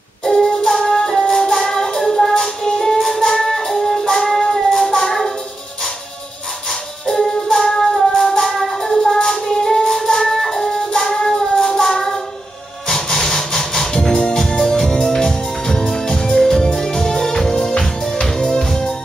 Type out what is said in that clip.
(no speech)